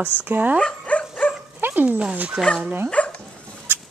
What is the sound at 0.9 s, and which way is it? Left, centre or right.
Dog, left.